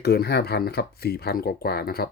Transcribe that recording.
เกิน 5,000 นะครับ 4,000 กว่าๆนะครับ